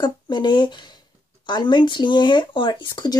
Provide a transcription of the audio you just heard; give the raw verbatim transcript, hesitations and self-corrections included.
Cup मैंने almonds लिए हैं और इसको जो।